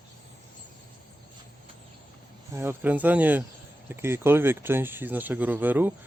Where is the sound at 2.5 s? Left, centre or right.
Centre.